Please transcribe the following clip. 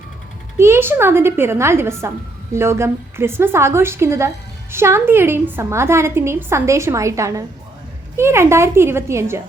യേശുനാഥന്റെ പിറന്നാൾ ദിവസം ലോകം ക്രിസ്മസ് ആഘോഷിക്കുന്നത് ശാന്തിയുടെയും സമാധാനത്തിന്റെയും സന്ദേശമായിട്ടാണ്. ഈ 2025.